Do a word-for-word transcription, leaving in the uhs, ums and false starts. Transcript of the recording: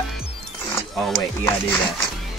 Oh wait, you gotta do that.